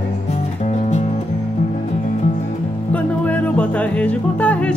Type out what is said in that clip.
Canoeiro bota a rede, bota a rede.